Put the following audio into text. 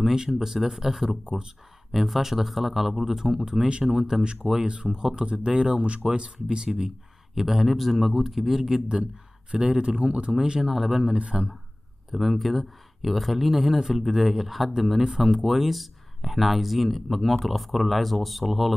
Automation، بس ده في آخر الكورس. ما ينفعش أدخلك على بوردة home automation وانت مش كويس في مخطط الدايرة ومش كويس في ال PCB، يبقى هنبذل مجهود كبير جدا في دايرة ال home automation على بال ما نفهمها. تمام كده؟ يبقى خلينا هنا في البداية لحد ما نفهم كويس إحنا عايزين مجموعة الأفكار اللي عايز أوصلها لك.